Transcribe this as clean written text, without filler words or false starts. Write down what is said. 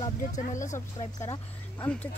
आमच्या चॅनलला सबस्क्राईब करा. आमच्या.